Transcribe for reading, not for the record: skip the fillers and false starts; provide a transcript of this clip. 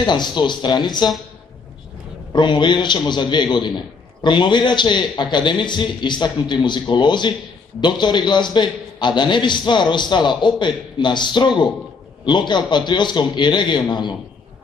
700 stranica promovirat ćemo za 2 godine. Promovirat će je akademici, istaknuti muzikolozi, doktori glazbe, a da ne bi stvar ostala opet na strogo lokal patriotskom i regionalnom.